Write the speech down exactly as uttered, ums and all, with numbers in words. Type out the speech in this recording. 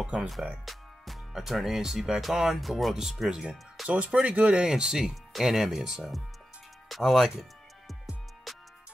Comes back. I turn A N C back on, the world disappears again. So it's pretty good A N C and ambient sound. I like it.